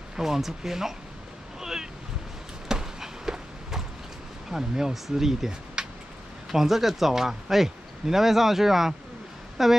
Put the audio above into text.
要往这边哦，怕你没有施力点，往这个走啊！哎，你那边上得去吗？那边。